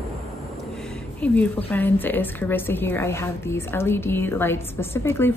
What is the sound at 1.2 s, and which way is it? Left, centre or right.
A woman's voice, centre.